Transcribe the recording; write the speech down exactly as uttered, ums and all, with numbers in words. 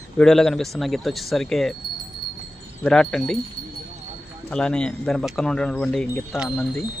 వీడియోలో కనిపిస్తున్న గిత్త వచ్చేసరికి విరాట్ అండి. అలానే దాని పక్కన ఉన్నటువంటి గిత్త నంది.